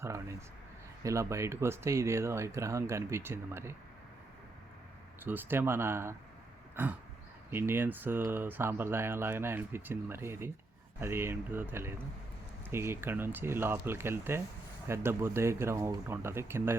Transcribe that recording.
Surroundings. ఇలా బయటకు వస్తే ఇదేదో విగ్రహం కనిపించింది. మరి చూస్తే మన ఇండియన్స్ సాంప్రదాయం లాగానే అనిపించింది. మరి ఇది అది ఏంటిదో తెలియదు. ఇక ఇక్కడ నుంచి లోపలికి వెళ్తే పెద్ద బుద్ధ విగ్రహం ఒకటి ఉంటుంది. కింద.